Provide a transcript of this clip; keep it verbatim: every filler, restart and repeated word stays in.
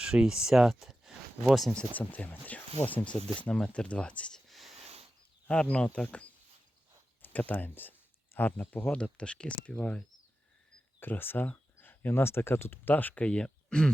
шістдесят, вісімдесят сантиметрів. вісімдесят десь на метр двадцять. Гарно так катаємося. Гарна погода, пташки співають. Краса. І у нас така тут пташка є.